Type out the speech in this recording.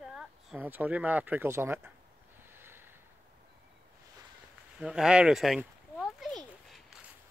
I told you it might have prickles on it. A hairy thing. What are these?